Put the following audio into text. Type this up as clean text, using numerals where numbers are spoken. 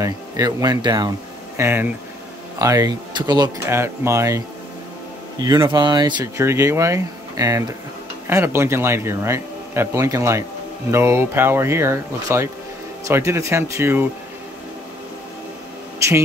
It went down, and I took a look at my UniFi security gateway, and I had a blinking light here, right? That blinking light. No power here, it looks like. So I did attempt to change.